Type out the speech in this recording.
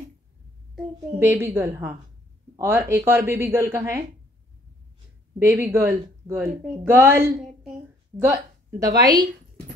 Baby girl, हाँ। और एक और बेबी गर्ल कहाँ है? Baby girl, girl, girl, girl, दवाई।